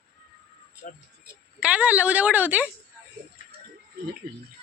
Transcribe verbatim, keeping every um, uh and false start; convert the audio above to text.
काय झालं? उद्या उडवते.